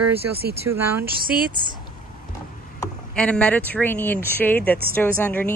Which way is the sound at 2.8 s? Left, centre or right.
Centre.